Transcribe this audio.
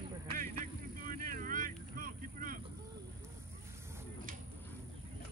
Hey, next one's going in, all right? Let's go. Keep it up.